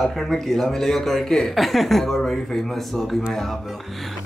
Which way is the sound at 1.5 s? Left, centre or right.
Centre.